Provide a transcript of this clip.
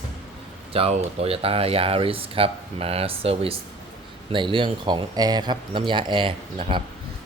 เจ้า Toyota Yaris ครับ มา service ในเรื่องของแอร์ครับ น้ำยาแอร์นะครับ